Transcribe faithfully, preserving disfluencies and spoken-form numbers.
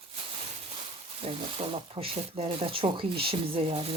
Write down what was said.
Böyle dolap poşetleri de çok iyi işimize yarıyor.